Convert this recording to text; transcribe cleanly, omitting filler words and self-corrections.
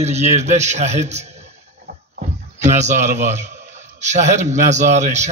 Yerdə şəhid məzarı var. Şəhid məzarı.